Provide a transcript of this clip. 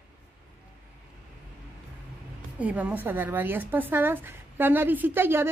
Y vamos a dar varias pasadas. La naricita ya de